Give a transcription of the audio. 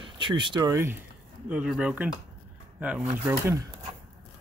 True story. Those were broken. That one was broken.